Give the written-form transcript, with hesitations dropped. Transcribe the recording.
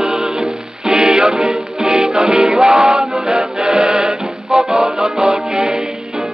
清き瞳は濡れて心とき。